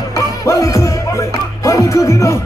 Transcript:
While you cook it up.